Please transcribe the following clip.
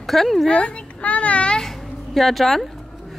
Können wir? Mama. Ja, Can?